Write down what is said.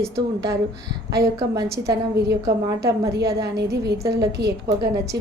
ఉంటారు. ఆ యొక్క మంచితనం, వీరి యొక్క మాట మర్యాద అనేది ఇతరులకి ఎక్కువగా నచ్చి.